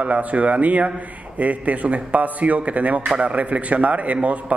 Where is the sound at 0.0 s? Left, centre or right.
Right.